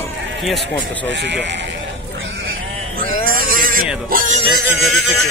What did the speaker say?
500 conto, pessoal, esse aqui, ó. 500, ó. 250 esse aqui, ó.